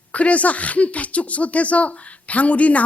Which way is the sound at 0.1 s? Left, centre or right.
Left.